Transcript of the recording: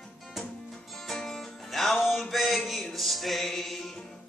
And I won't beg you to stay.